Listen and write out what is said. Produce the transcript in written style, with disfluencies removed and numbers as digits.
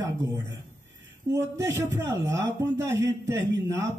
agora. O outro deixa para lá, quando a gente terminar,